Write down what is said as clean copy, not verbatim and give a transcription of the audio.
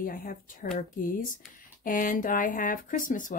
I have turkeys, and I have Christmas.